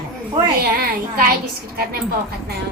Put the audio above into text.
होय. हा, ही काय बिस्किट खात नाही, पाव खात नाही.